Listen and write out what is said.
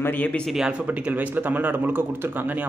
மாதிரி ABCD alphabetical வைஸில் தமிழ்நாடு முழுக்க கொடுத்துருக்காங்க. நீ.